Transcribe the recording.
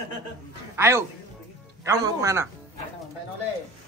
Ayo. Kamu mau kemana?